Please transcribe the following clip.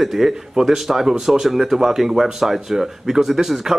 For this type of social networking websites, because this is